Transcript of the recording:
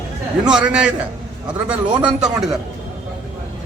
ಇನ್ನೂ ಅರಣ್ಯ ಇದೆ, ಅದ್ರ ಮೇಲೆ ಲೋನನ್ನು ತಗೊಂಡಿದ್ದಾರೆ.